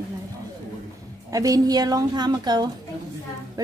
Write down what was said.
I've been here long time ago.